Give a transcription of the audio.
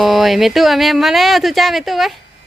ยแม่ตู้แม่มาแล้วทุจ้าแม่ตู้ไว้